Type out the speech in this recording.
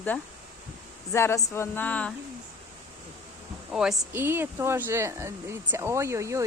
Да? Зараз вона. Ось, і теж, дивіться, ой-ой-ой.